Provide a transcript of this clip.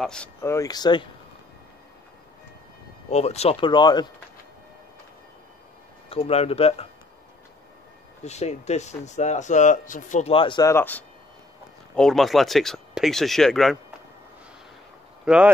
That's all you can see. Over the top of Royton. Come round a bit. Just see the distance there. That's some floodlights there. That's Oldham Athletics piece of shit ground. Right.